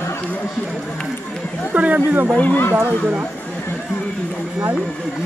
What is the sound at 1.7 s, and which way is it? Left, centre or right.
Speech, right.